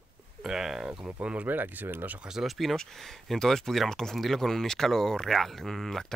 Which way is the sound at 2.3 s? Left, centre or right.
Centre.